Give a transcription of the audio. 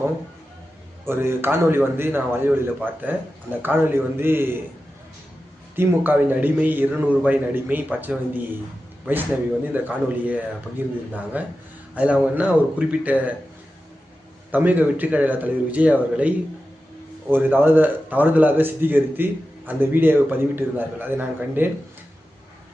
ஒரு காணொளி வந்து நான் வலையொலியில் பார்த்தேன். அந்த காணொளி வந்து திமுகவின் அடிமை, 200 ரூபாயின் அடிமை பச்சைவந்தி வைஷ்ணவி வந்து இந்த காணொலியை பகிர்ந்திருந்தாங்க. அதில் அவங்க என்ன ஒரு குறிப்பிட்ட தமிழக வெற்றிக் கழக தலைவர் விஜய் அவர்களை ஒரு தவறுதலாக சித்தீகரித்து அந்த வீடியோவை பதிவிட்டு இருந்தார்கள். அதை நான் கண்டேன்.